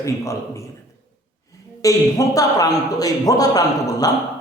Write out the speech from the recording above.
শৃঙ্খল ডিএনএ। এই ভোঁতা প্রান্ত বললাম।